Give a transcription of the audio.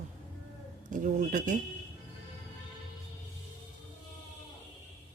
এই যে উলটাকে।